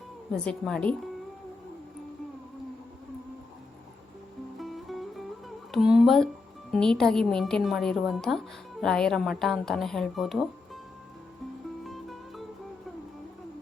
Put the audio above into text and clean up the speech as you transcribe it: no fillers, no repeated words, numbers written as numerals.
Visit ಮಾಡಿ. ತುಂಬ ನೀಟಾಗಿ ಮೇಂಟೈನ್ ಮಾಡಿರುವಂಥ ರಾಯರ ಮಠ ಅಂತಲೇ ಹೇಳ್ಬೋದು.